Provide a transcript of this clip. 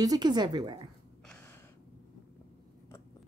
Music is everywhere.